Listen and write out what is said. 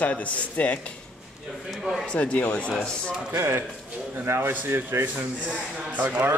Inside the stick. What's the deal with this? Okay, and now I see if Jason's smart.